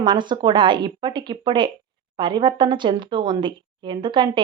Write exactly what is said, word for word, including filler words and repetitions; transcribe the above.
మనసు కూడా ఇప్పటికిప్పుడే పరివర్తన చెందుతూ ఉంది. ఎందుకంటే.